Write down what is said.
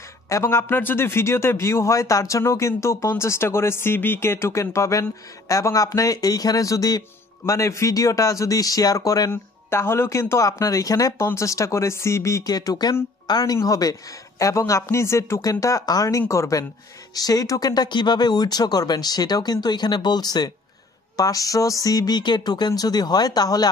এবং আপনার যদি ভিডিওতে ভিউ হয় তার জন্যও কিন্তু 50টা করে সিবিকে টোকেন পাবেন। এবং আপনি এইখানে যদি মানে ভিডিওটা যদি শেয়ার করেন তাহলেও কিন্তু আপনার এইখানে 50টা করে সিবিকে টোকেন আর্নিং হবে। এবং আপনি যে টোকেনটা আর্নিং করবেন সেই টোকেনটা কিভাবে উইথড্র করবেন সেটাও কিন্তু এখানে বলছে। 500 সিবিকে টোকেন যদি হয় তাহলে।